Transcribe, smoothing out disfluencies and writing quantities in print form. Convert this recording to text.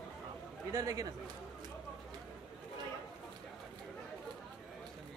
इधर देखिए ना सर।